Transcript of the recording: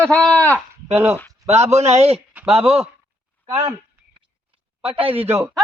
પેલો બાબુ નહીં, બાબુ કામ પટાઈ દીધો.